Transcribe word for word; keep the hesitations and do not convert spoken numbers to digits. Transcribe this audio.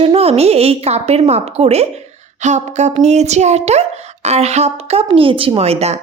জন্য আমি এই কাপের মাপ করে হাফ কাপ নিয়েছি আটা আর হাফ কাপ নিয়েছি ময়দা।